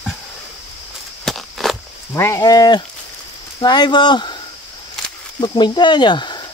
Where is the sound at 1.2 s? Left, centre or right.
Centre.